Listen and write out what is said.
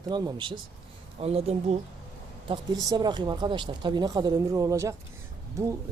Almamışız. Anladığım bu. Takdiri size bırakayım arkadaşlar. Tabii ne kadar ömürlü olacak. Bu.